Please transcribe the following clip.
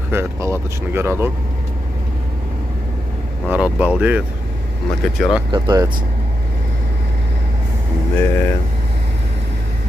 Палаточный городок. Народ балдеет, на катерах катается. Да.